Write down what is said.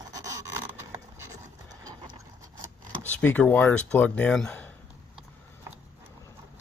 Speaker wires plugged in.